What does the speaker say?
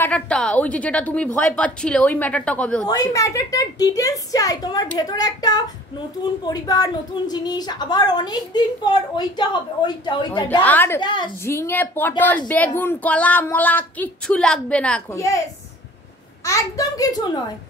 ম্যাটারটা, ওই যে যেটা তুমি ভয় পাচ্ছিলে, ওই ম্যাটারটা কবে হচ্ছে? ওই ম্যাটারটার ডিটেলস চাই। তোমার ভেতরে একটা নতুন পরিবার, নতুন জিনিস, আবার অনেক দিন পর ওইটা হবে, ওইটা। আর ঝিঙে, পটল, বেগুন, কলা মলা কিচ্ছু লাগবে না এখন। ইয়েস, একদম কিছু নয়।